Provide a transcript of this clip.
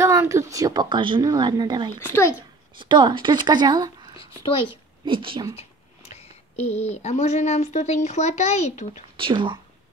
Я вам тут все покажу. Ну ладно, давай. Стой! Что? Что сказала? Стой! Зачем? А может, нам что-то не хватает тут? Чего?